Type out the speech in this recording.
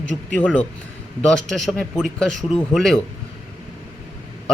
যুক্তি হলো, 10টার সময় পরীক্ষা শুরু হলেও।